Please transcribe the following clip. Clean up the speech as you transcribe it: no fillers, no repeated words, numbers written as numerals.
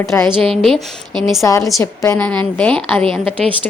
Try చేయండి. ఎన్నిసార్లు చెప్పానంటే అది ఎంత టేస్ట్.